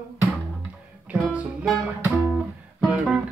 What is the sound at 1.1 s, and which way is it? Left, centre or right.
Music, centre.